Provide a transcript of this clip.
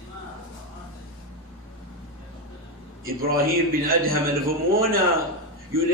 Ibrahim bin Adham alivyomuona yule.